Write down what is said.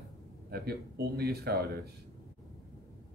heb je onder je schouders.